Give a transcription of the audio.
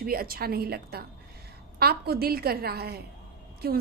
भी अच्छा नहीं लगता। आपको दिल कर रहा है कि उन।